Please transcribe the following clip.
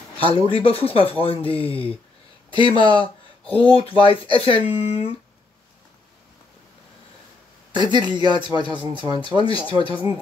Hallo liebe Fußballfreunde, Thema Rot-Weiß Essen, Dritte Liga 2022,